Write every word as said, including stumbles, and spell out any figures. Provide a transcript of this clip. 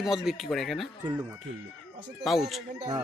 মদ বিক্রি করে এখানে? চিল্লু মদ, চিল্লু। পাউচ। হ্যাঁ।